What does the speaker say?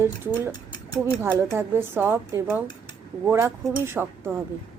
চুল খুবই ভালো থাকবে, সফট এবং গোড়া খুবই শক্ত হবে।